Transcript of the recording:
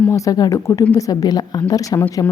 మోసగాడు కుటుంబ సభ్యుల అందరి సమక్షంలో.